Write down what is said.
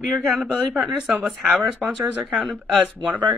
Be your accountability partner. Some of us have our sponsors as one of our